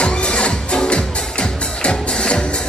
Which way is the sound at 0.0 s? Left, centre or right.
Left.